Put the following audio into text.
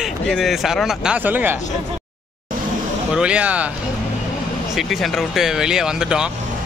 இது சரவணா. சொல்லுங்க. ஒரு வழியாக சிட்டி சென்டரை விட்டு வெளியே வந்துட்டோம்.